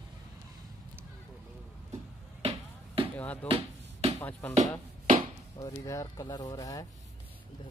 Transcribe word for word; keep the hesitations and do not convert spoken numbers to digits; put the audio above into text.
यहाँ दो पाँच पंद्रह और इधर कलर हो रहा है। इधर।